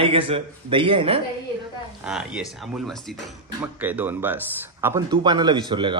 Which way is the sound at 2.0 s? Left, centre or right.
Centre.